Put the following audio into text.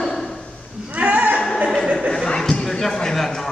They're definitely not normal.